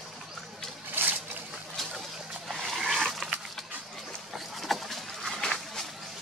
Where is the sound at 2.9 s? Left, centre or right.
Centre.